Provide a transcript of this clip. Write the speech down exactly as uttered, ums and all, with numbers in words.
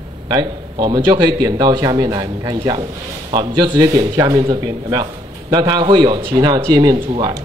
来，我们就可以点到下面来，你看一下，好，你就直接点下面这边，有没有？那它会有其他界面出来。